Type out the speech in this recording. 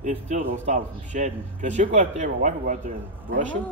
It still don't stop them from shedding. Because she'll go out there, my wife will go out there and brush them.